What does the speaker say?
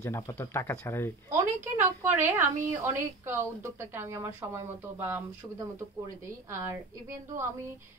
যে আপাতত টাকা ছাড়াই? অনেকে নক করে, আমি অনেক উদ্যোক্তাকে আমি আমার সময় মতো বা সুবিধা মতো করে দেই। আর ইভেন দো আমি